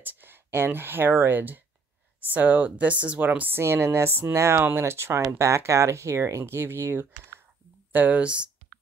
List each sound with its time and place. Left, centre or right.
0.0 s a woman's voice: right
3.5 s speech: right
7.9 s speech: right
8.2 s speech: right